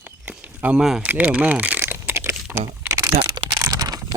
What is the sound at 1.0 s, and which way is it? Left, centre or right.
Speech, right.